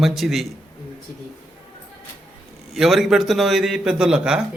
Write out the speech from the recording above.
మంచిది. మంచిది. ఎవరికి పెడుతున్నావు ఇది? పెద్దోళ్ళకా?